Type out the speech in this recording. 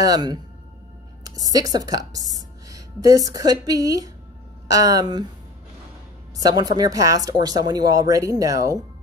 Six of Cups. This could be someone from your past or someone you already know.